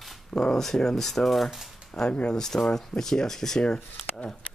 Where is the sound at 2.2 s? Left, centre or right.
Centre.